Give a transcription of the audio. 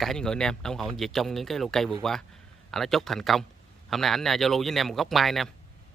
Cả những người anh em ủng hộ anh Việt trong những cái lô cây vừa qua, anh đã chốt thành công. Hôm nay ảnh giao lưu với anh em một gốc mai anh em.